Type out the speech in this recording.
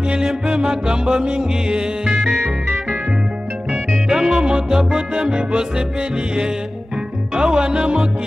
Mokili mpe makambo mingi ye. Ntango moto abotami bosepeli ye awa na mokili.